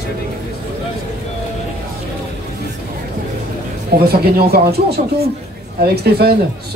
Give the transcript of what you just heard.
On va faire gagner encore un tour surtout avec Stéphane.